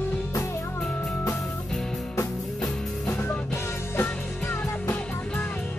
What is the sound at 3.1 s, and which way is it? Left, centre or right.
Music, left.